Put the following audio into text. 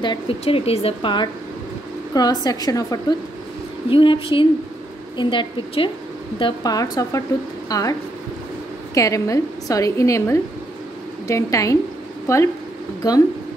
That picture, it is the part cross section of a tooth. You have seen in that picture the parts of a tooth are enamel, dentine, pulp, gum.